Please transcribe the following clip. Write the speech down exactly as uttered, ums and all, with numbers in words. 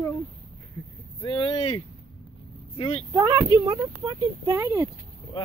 Sui! Sui! Stop, you motherfucking faggot!